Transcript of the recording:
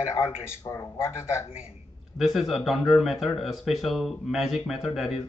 Underscore. What does that mean? This is a Dunder method, a special magic method that is